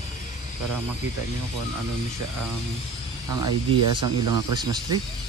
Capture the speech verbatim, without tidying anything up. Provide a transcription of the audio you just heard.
Para makita niyo kung ano ni siya ang ang idea sa ilang Christmas tree.